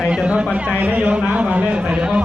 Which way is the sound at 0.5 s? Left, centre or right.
Right.